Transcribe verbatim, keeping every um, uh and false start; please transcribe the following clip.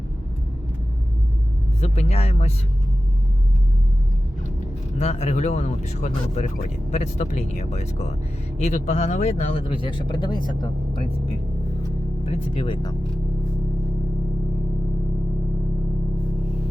Зупиняємось на регульованому пішохідному переході. Перед стоп-лінією обов'язково. Її тут погано видно, але, друзі, якщо придивитися, то в принципі, в принципі видно.